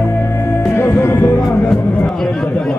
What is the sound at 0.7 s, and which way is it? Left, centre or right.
Music, left.